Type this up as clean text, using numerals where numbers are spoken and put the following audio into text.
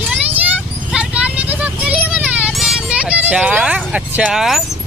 नहीं है, सरकार ने तो सबके लिए बनाया है। मैं अच्छा अच्छा।